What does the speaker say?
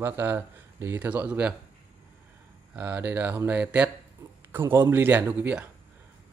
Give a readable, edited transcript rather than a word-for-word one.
Bác để ý theo dõi giúp em. Đây là hôm nay test không có âm ly đèn đâu quý vị ạ.